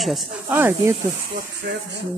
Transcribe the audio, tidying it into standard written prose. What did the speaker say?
Сейчас. А, нету.